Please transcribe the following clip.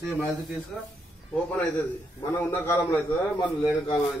Same as it ఈస్గా open అవుతుంది. మనం ఉన్న కాలంలో అవుతుందా, మనం లేని కాలంలో.